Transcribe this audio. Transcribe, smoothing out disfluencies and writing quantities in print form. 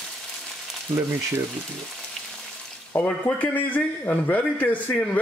Let me share with you. Our quick and easy and very tasty and